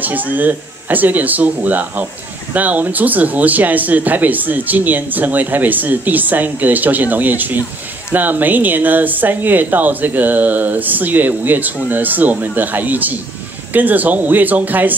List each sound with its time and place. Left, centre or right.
0.0 s speech: right